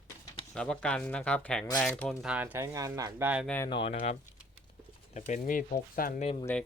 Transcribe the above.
รับประกันนะครับ แข็งแรงทนทานใช้งานหนักได้แน่นอนนะครับ จะเป็นมีดพกสั้นเล่มเล็ก